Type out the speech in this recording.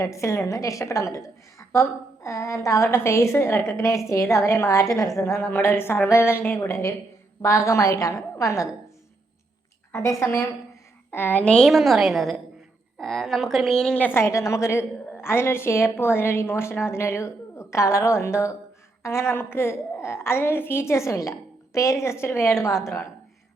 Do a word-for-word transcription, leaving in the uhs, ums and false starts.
ത്രെറ്റ്സിൽ നിന്ന് രക്ഷപ്പെടാൻ പറ്റുന്നത്. അപ്പം എന്താ, അവരുടെ ഫേസ് റെക്കഗ്നൈസ് ചെയ്ത് അവരെ മാറ്റി നിർത്തുന്നത് നമ്മുടെ ഒരു സർവൈവലിന്റെ കൂടെ ഒരു ഭാഗമായിട്ടാണ് വന്നത്. അതേസമയം നെയിം എന്ന് പറയുന്നത് നമുക്കൊരു മീനിങ്ലെസ് ആയിട്ട്, നമുക്കൊരു അതിനൊരു ഷേപ്പോ അതിനൊരു ഇമോഷനോ അതിനൊരു കളറോ എന്തോ അങ്ങനെ നമുക്ക് അതിനൊരു ഫീച്ചേഴ്സും ഇല്ല. പേര് ജസ്റ്റ് ഒരു വേർഡ് മാത്രമാണ്.